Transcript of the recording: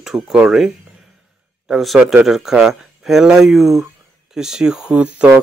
ထူကီၢ်ရ့ၣ် တၢ်ကစီၣ်တၢတခါ ဖဲလါယူၤ 26 သီ